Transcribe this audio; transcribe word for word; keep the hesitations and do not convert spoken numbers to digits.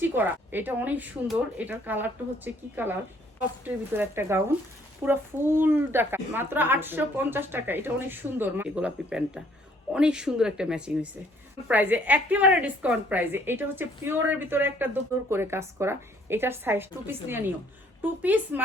করা। এটা অনেক সুন্দর। এটার কালারটা হচ্ছে কি কালার? সফটের ভিতরে একটা গাউন, পুরো ফুল টাকা, মাত্র আটশো পঞ্চাশ টাকা। এটা অনেক সুন্দর। এই গোলাপি প্যান্টটা অনেক সুন্দর একটা ম্যাচিং হয়েছে। প্রাইজে, একেবারে ডিসকাউন্ট প্রাইজে। এটা হচ্ছে পিওরের ভিতরে একটা দুপুর করে কাজ করা। এটার size two piece নিয়ে নিও, টু পিস।